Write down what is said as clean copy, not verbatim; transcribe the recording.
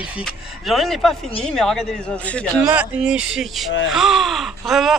Magnifique. La journée n'est pas finie, mais regardez les oiseaux. C'est magnifique. Ouais. Oh, vraiment.